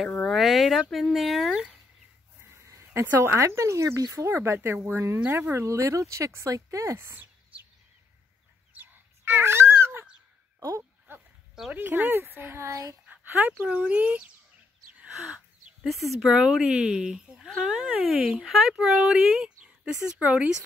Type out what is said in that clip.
Right up in there. And so I've been here before, but there were never little chicks like this. Oh, Brody wants to say hi. Hi, Brody. This is Brody. Hi. Hi, Brody. This is Brody's.